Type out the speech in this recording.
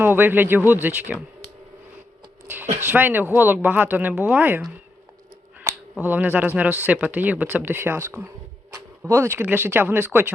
У вигляді гудзичків. Швейних голок багато не буває. Головне зараз не розсипати їх, бо це буде фіаско. Голочки для шиття, вони скотчем.